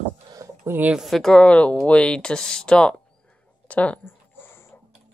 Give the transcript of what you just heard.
We need to figure out a way to stop that.